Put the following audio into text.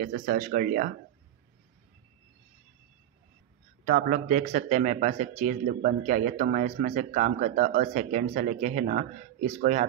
से सर्च कर लिया। तो आप लोग देख सकते हैं मेरे पास एक चीज़ बन के आई है। तो मैं इसमें से काम करता और सेकंड से लेके है ना इसको यहाँ।